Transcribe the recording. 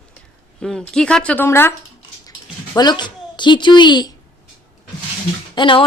কি খাচ্ছ তোমরা বলো? খিচুড়ি। এ নাও।